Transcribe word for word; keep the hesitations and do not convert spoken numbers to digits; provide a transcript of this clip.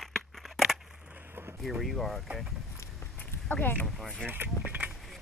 Here where you are, okay? Okay. I'm right here.